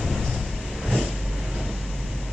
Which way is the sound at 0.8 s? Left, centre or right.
Centre.